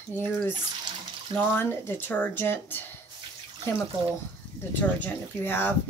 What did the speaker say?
Use non-detergent chemical detergent. If you have